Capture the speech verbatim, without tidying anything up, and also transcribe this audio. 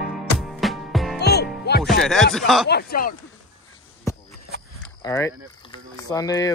Oh, oh shit, heads up. Watch out. All right, Sunday.